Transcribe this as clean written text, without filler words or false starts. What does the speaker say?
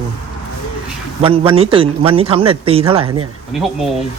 วันนี้ตื่นวันนี้ทำเน็ตตีเท่าไหร่ฮะเนี่ย ตอนนี้6 โมง